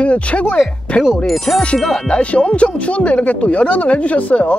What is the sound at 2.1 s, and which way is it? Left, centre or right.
Speech, left.